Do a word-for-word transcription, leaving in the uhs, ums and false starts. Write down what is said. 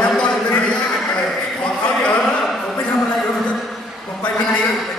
แล้วบอลเป็นพยาธิ ของเขาเดี๋ยว ผมไม่ทำอะไรอยู่ผมไปที่นี้